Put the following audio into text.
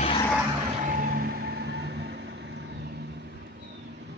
(no speech)